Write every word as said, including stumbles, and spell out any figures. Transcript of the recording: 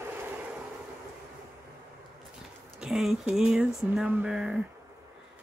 Okay, he is number